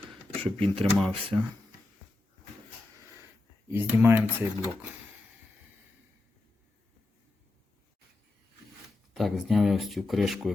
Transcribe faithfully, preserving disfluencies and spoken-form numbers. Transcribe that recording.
Щоб він тримався. І знімаємо цей блок. Так, зняв я ось цю кришку.